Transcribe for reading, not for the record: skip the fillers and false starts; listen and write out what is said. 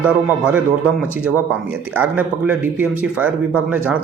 ભારે દોડધામ મચી જવા પામી હતી. આગને પગલે ડીપીએમસી ફાયર વિભાગને જાણ.